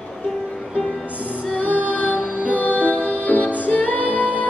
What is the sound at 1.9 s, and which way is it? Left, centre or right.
Music, left.